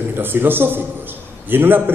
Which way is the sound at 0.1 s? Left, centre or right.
Right.